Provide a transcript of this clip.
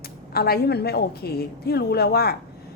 อะไรที่มันไม่โอเค ที่รู้แล้วว่า